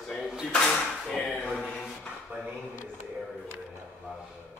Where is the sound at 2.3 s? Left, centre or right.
Right.